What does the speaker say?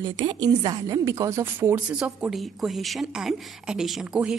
लेते हैं in xylem because of forces of cohesion and adhesion.